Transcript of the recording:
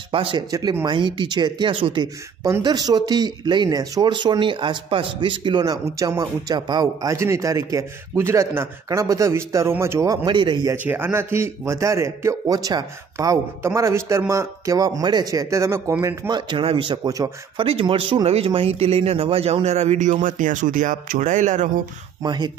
પાસે જેટલી માહિતી છે ત્યાં સુધી 1500થી લઈને 1600ની આસપાસ 20 કિલોના ઊંચામાં ઊંચા ભાવ આજની તારીખે ગુજરાતના ઘણા બધા વિસ્તારોમાં જોવા મળી રહ્યા છે. આનાથી વધારે કે ઓછા ભાવ તમારા વિસ્તારમાં કેવા મળે છે તે તમે કોમેન્ટમાં જણાવી શકો છો. ફરી જ મળશું નવી જ માહિતી લઈને નવા જ આવનારા વિડીયોમાં, ત્યાં સુધી આપ જોડાયેલા રહો. માહિતી.